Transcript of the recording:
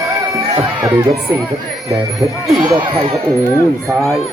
มาดูยก4ครับแดงเพชรวีรชัยครับโอ้ยซ้าย